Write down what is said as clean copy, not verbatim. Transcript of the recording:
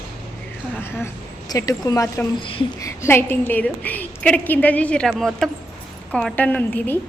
ఆహా, చెట్టుకు మాత్రం లైటింగ్ లేదు. ఇక్కడ కింద చూసిర్రా, మొత్తం కాటన్ ఉంది ఇది.